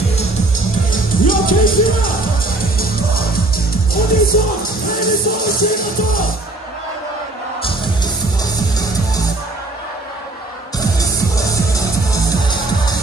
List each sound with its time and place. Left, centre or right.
0.9 s music: left
7.6 s music: centre
10.8 s music: centre